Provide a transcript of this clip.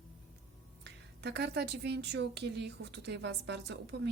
Ta karta dziewięciu kielichów tutaj Was bardzo upomina.